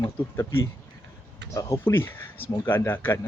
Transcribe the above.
Tu, tapi hopefully semoga anda akan.